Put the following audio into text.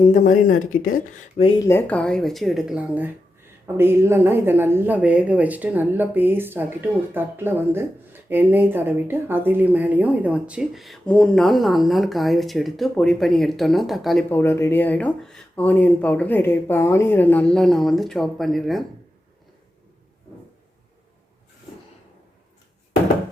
இந்த மாதிரி நறுக்கிட்டு வெயிலில் காய வச்சு எடுக்கலாங்க. அப்படி இல்லைன்னா இதை நல்லா வேக வச்சுட்டு நல்லா பேஸ்ட் ஆக்கிட்டு ஒரு தட்டில் வந்து எண்ணெய் தடவிட்டு அதுலேயும் மேலேயும் இதை வச்சு 3 நாள் 4 நாள் காய வச்சு எடுத்து பொடி பண்ணி எடுத்தோன்னா தக்காளி பவுடர் ரெடி ஆகிடும், onion powder ready. இப்போ ஆனியனை நல்லா நான் வந்து சாப் பண்ணிடுறேன்.